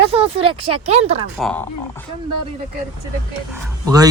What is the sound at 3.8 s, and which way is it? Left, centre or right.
Speech, centre.